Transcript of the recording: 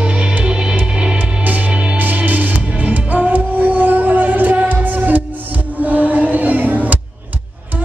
Oh, I wanna dance with somebody.